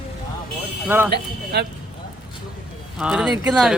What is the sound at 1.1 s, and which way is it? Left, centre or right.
Speech, right.